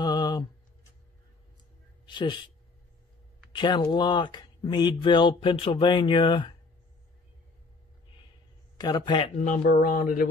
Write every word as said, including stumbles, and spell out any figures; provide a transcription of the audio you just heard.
Uh, says Channellock, Meadville, Pennsylvania. Got a patent number on it. It